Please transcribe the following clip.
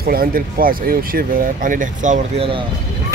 دخل عندي ال page أيوب شيفي، أنا اللي التصاور ديالها.